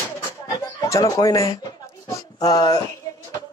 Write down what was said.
चलो कोई नहीं।